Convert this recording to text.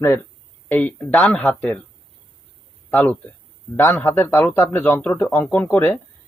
আপনার এই ডান হাতের তালুতে, ডান হাতের তালুতে আপনি যন্ত্রটি অঙ্কন করে।